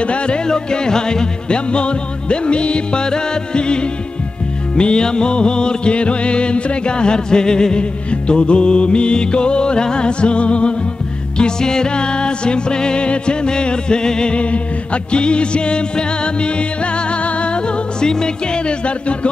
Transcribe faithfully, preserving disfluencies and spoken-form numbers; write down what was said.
Daré lo que hay de amor de mí para ti. Mi amor, quiero entregarte todo mi corazón. Quisiera siempre tenerte aquí, siempre a mi lado. Si me quieres dar tu